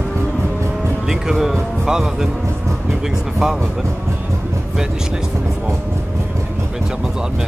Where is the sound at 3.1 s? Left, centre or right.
Centre.